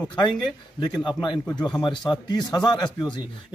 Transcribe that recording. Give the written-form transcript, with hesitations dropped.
खाएंगे, लेकिन अपना इनको जो हमारे साथ 30,000 SPOs हैं।